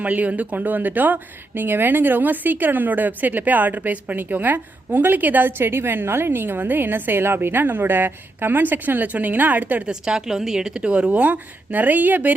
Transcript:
மல்லி வந்து கொண்டு வந்துட்டோம். நீங்கள் வேணுங்கிறவங்க சீக்கிரம் நம்மளோட வெப்சைட்டில் போய் ஆர்டர் ப்ளேஸ் பண்ணிக்கோங்க. உங்களுக்கு ஏதாவது செடி வேணும்னாலும் நீங்கள் வந்து என்ன செய்யலாம் அப்படின்னா நம்மளோட கமெண்ட் செக்ஷனில் சொன்னீங்கன்னா அடுத்தடுத்த ஸ்டாக்கில் வந்து எடுத்துகிட்டு வருவோம். நிறைய பேர்.